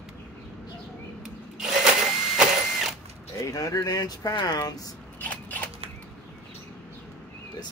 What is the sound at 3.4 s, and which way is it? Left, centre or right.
Speech, left.